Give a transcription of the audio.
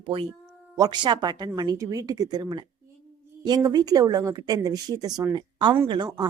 போய் work shop attend பண்ணிட்டு வீட்டுக்கு திரும்பினேன். எங்கள் வீட்டில் உள்ளவங்க கிட்ட இந்த விஷயத்த சொன்னேன். அவங்களும்.